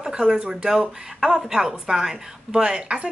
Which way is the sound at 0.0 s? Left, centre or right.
Centre.